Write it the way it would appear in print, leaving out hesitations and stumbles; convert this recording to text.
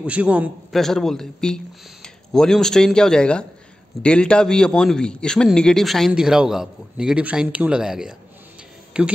उसी को हम प्रेशर बोलते हैं, P. Volume strain क्या हो जाएगा, delta V upon we. इसमें निगेटिव साइन दिख रहा होगा आपको, निगेटिव साइन क्यों लगाया गया, क्योंकि